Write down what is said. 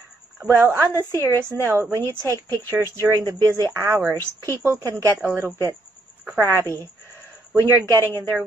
Well, on the serious note, when you take pictures during the busy hours, people can get a little bit crabby when you're getting in their